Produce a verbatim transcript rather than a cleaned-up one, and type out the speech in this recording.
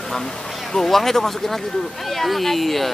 Mami. Tuh, uangnya itu masukin lagi dulu. Iya. Iya.